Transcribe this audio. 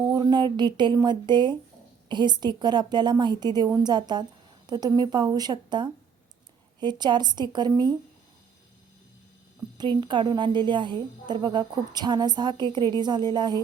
पूर्ण डिटेलमध्ये हे स्टिकर आपल्याला माहिती देऊन जातात. तर तुम्ही पाहू शकता, हे 4 स्टिकर मी प्रिंट काढून आणलेले आहे. तर बघा, खूप छान असा हा केक रेडी झालेला आहे.